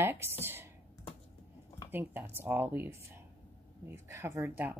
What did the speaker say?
Next, I think that's all we've covered that.